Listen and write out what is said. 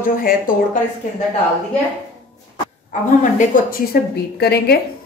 जो है तोड़कर इसके अंदर डाल दिया है। अब हम अंडे को अच्छी से बीट करेंगे।